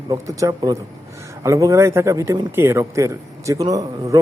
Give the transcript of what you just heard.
রক্তচাপ রোধক। অ্যালোভেরায় থাকা ভিটামিন কে রক্তের যে কোনো রোগ।